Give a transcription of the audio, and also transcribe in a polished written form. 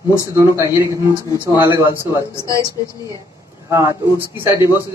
मूछ तो दोनों का ही है, लेकिन मूछ मूछों अलग बात से बात उसका स्पेशली है। हाँ, तो उसकी शायद डिवोर्स।